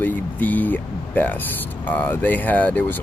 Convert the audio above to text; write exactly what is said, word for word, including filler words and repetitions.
The best. Uh, they had, it was